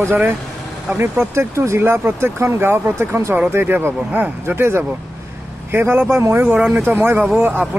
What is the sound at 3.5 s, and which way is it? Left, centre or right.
Speech, right.